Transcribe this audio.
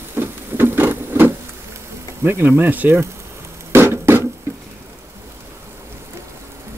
Making a mess here.